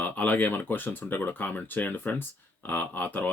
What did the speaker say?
అలాగే ఏమైనా క్వశ్చన్స్ ఉంటే కూడా కామెంట్ చేయండి ఫ్రెండ్స్. ఆ తర్వాత.